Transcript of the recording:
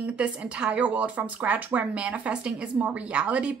This entire world from scratch where manifesting is more reality.